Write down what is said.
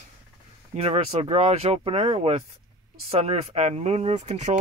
Universal garage opener with sunroof and moonroof control.